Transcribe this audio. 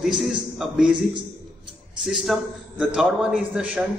This is a basic system. The third one is the shunt.